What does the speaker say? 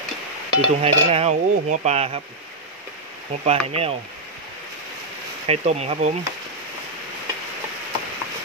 อยู่ตรงไฮตรงหน้าเฮาโอ้หัวปลาครับ หัวปลาให้แมว ไข่ต้มครับผม